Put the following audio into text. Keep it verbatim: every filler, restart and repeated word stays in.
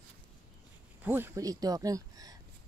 พูดพูดอีกดอกหนึ่ง